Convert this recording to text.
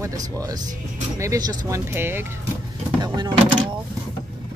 What this was. Maybe it's just one peg that went on the wall.